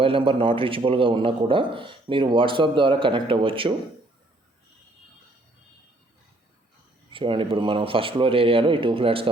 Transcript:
Mobile number not రీచబుల్గా ఉన్నా కూడా మీరు వాట్సాప్ ద్వారా కనెక్ట్ అవ్వచ్చు. చూడండి, ఇప్పుడు మనం ఫస్ట్ ఫ్లోర్ ఏరియాలో ఈ 2 ఫ్లాట్స్.